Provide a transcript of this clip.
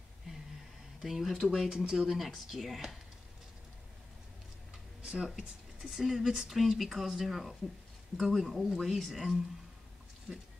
Then you have to wait until the next year. So it's a little bit strange because they're going always and.